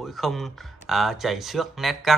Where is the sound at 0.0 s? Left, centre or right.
Centre.